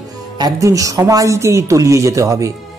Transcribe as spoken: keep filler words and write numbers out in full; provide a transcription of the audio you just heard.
একদিন সবাইকেই তলিয়ে যেতে হবে।